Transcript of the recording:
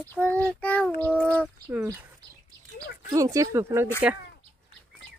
Nini chips bo phunuk dikha.